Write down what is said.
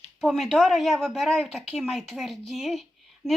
Помідори я вибираю такі май тверді, не.